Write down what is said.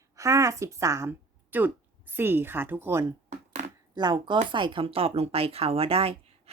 53.4 ค่ะทุกคน เราก็ใส่คำตอบลงไปค่ะว่าได้